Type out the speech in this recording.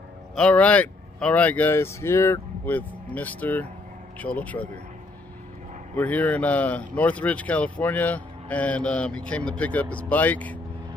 All right, guys, here with Mr. Cholo Trucker. We're here in Northridge, California, and he came to pick up his bike.